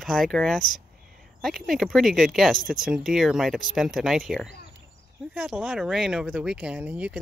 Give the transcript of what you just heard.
High grass. I can make a pretty good guess that some deer might have spent the night here. We've had a lot of rain over the weekend, and you can